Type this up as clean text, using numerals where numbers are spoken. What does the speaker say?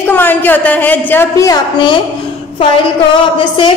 Command क्या होता है, जब भी आपने फाइल को आपने सेव।